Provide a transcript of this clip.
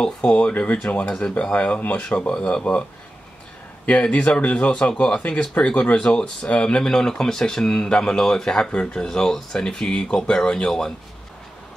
4, the original one has a bit higher. I'm not sure about that, but yeah, these are the results I've got. I think it's pretty good results. Let me know in the comment section down below if you're happy with the results and if you got better on your one.